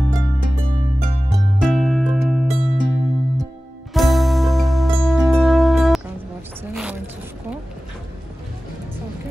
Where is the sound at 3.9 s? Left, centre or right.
Centre.